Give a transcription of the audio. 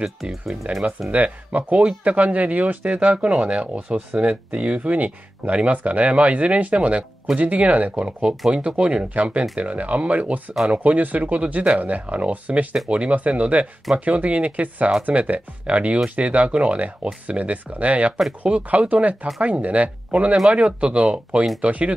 っていう風になりますんで、まあ、こういった感じで利用していただくのがね、おすすめっていう風になりますかね。まあ、いずれにしてもね、個人的にはね、このポイント購入のキャンペーンっていうのはね、あんまり購入すること自体はね、お勧めしておりませんので、まあ、基本的にね、決済集めて利用していただくのがね、おすすめですかね。やっぱりこう買うとね、高いんでね、このね、マリオットのポイント、ヒル